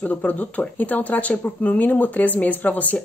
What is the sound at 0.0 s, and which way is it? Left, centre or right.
A woman's voice, left.